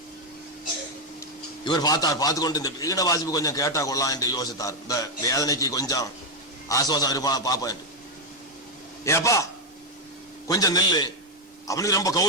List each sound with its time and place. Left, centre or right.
1.2 s a man's voice: centre
9.0 s a man's voice: centre